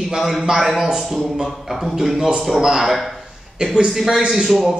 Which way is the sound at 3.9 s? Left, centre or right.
Centre.